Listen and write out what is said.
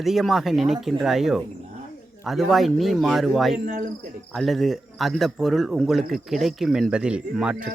அதிகமாக நினைக்கின்றாயோ அதுவாய் நீ மாறுவாய் அல்லது அந்த பொருள் உங்களுக்கு கிடைக்கும் என்பதில் மாற்று.